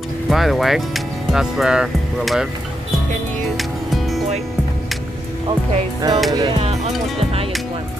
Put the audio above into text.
By the way, that's where we live. Can you point? Okay, so we are almost the highest one.